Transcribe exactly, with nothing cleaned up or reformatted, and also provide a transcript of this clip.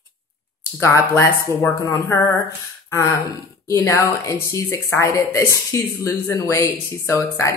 God bless, we're working on her, um, you know, and she's excited that she's losing weight. She's so excited.